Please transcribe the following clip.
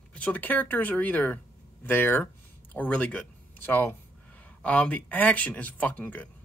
So the characters are either there or really good. So the action is fucking good.